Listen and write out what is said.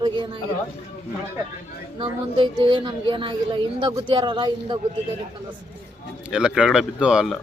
ಏನಾಗಿಲ್ಲ, ನಾವು ಮುಂದೆ ಇದ್ದೀವಿ, ನಮ್ಗೇನಾಗಿಲ್ಲ. ಹಿಂದೆ ಗುದ್ದ್ಯಾರಲ್ಲ, ಹಿಂದೆ ಗುದ್ದಿದ್ದಾರೆ ಕಲಸ. ಎಲ್ಲ ಕೆಳಗಡೆ ಬಿದ್ದು ಅಲ್ಲ.